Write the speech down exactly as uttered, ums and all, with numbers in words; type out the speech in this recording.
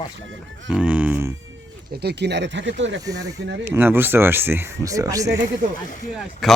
হুম। এ তো কিনারে থাকে তো, এরা কিনারে কিনারে। না, বুঝতে পারছি, বুঝতে পারছি। ঢেকে তো।